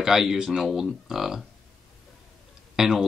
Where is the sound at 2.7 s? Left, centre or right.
Centre.